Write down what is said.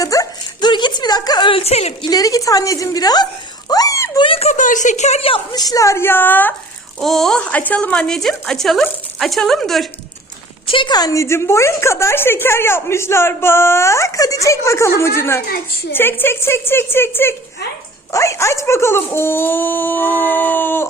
Dur git bir dakika ölçelim. İleri git anneciğim biraz. Ay boyu kadar şeker yapmışlar ya. Oh açalım anneciğim, açalım. Açalım dur. Çek anneciğim, boyun kadar şeker yapmışlar bak. Hadi çek bakalım ucunu. Çek çek çek çek çek çek. Ay aç bakalım. Oo.